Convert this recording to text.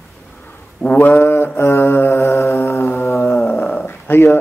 وهي.